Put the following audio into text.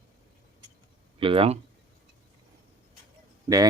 เหลือง แด